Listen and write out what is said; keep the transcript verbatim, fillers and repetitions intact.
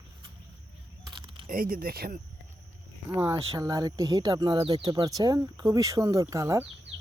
এই যে দেখেন, মাশাআল্লাহ, আরেকটি হিট আপনারা দেখতে পাচ্ছেন, খুবই সুন্দর কালার।